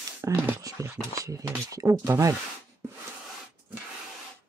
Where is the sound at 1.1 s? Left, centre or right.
Right.